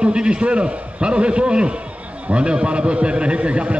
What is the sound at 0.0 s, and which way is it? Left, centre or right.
A man's voice, right.